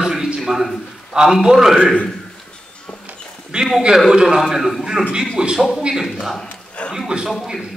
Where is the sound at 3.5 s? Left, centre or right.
Right.